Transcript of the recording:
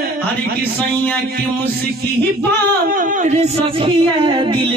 अरे कि सैया के मुस्की पार सखिया दिल।